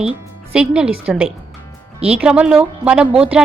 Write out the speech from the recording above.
Signal ఇస్తుంది. ఈ క్రమంలో మనం మూత్రాన్ని